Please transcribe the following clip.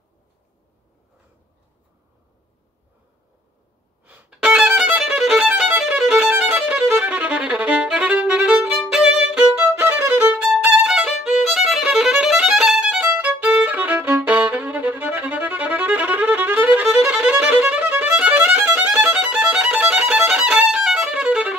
(no speech)